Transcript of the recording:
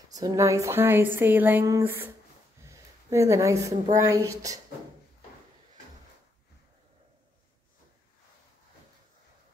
So nice high ceilings, really nice and bright.